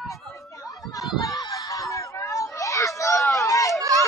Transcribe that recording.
Nice job.